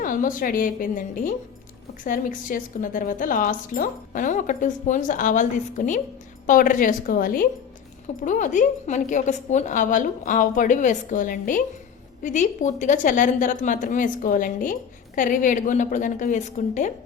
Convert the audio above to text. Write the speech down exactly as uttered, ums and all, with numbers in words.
Almost ready అయిపోయిందండి. ఒకసారి mix చేసుకున్న తర్వాత లాస్ట్లో మనం ఒక టూ స్పూన్స్ ఆవాలు తీసుకుని పౌడర్ చేసుకోవాలి. ఇప్పుడు అది మనకి ఒక స్పూన్ ఆవాలు ఆవపొడి వేసుకోవాలండి. ఇది పూర్తిగా చల్లారిన తర్వాత మాత్రమే వేసుకోవాలండి. కర్రీ వేడిగా ఉన్నప్పుడు కనుక వేసుకుంటే.